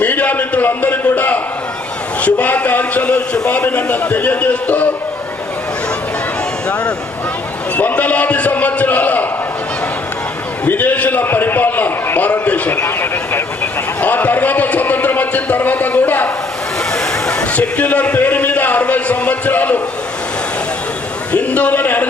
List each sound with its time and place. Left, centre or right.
0.0 s a sound: left
2.2 s a man's voice: left
3.7 s a man's voice: left
7.8 s a man's voice: left
10.7 s a man's voice: left
11.2 s a man's voice: left
12.8 s a man's voice: left
14.0 s a man's voice: left
16.9 s a sound: centre
17.7 s a man's voice: left
21.3 s a man's voice: left